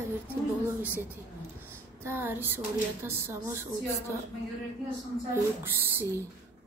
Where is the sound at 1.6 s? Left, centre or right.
Centre.